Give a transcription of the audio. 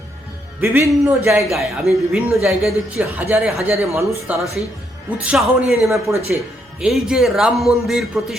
বিভিন্ন জায়গায়, আমি বিভিন্ন জায়গায় দেখছি হাজারে হাজারে মানুষ তারা সেই উৎসাহ নিয়ে নেমে পড়েছে। এই যে রাম মন্দির।